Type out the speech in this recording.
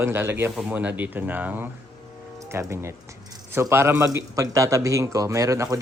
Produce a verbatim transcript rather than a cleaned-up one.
Lalagyan ko muna dito ng cabinet. So para mag pagtatabihin ko, meron ako.